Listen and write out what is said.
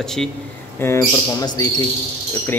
अच्छी परफॉर्मेंस दी थी।